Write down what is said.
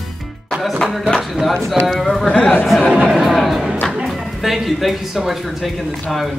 Best introduction I've ever had. So, thank you. Thank you so much for taking the time and